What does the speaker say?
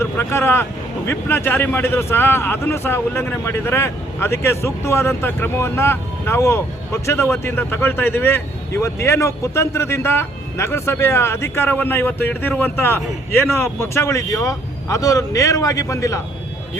ಪ್ರಕಾರ ವಿಪ್ನ ಜಾರಿ ಮಾಡಿದ್ರು ಸಹ ಅದನ್ನು ಸಹ ಉಲ್ಲಂಘನೆ ಮಾಡಿದರೆ ಅದಕ್ಕೆ ಸೂಕ್ತವಾದಂಥ ಕ್ರಮವನ್ನು ನಾವು ಪಕ್ಷದ ವತಿಯಿಂದ ತಗೊಳ್ತಾ ಇದ್ದೀವಿ. ಇವತ್ತೇನು ಕುತಂತ್ರದಿಂದ ನಗರಸಭೆಯ ಅಧಿಕಾರವನ್ನು ಇವತ್ತು ಹಿಡಿದಿರುವಂಥ ಏನು ಪಕ್ಷಗಳಿದೆಯೋ ಅದು ನೇರವಾಗಿ ಬಂದಿಲ್ಲ.